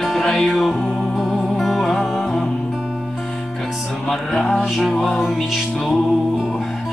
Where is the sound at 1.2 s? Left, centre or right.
Centre.